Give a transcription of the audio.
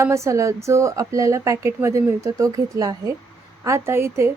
मसाला जो आपल्याला पॅकेटमध्ये मिळतो तो घेतला आहे. आता इथे.